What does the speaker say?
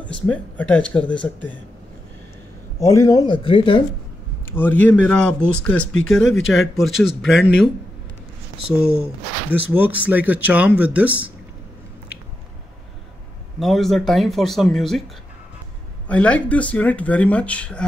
इसमें attach कर दे सकते हैं। All in all a great amp. और ये मेरा बोस का speaker है which I had purchased brand new. So this works like a charm with this. Now is the time for some music. I like this unit very much.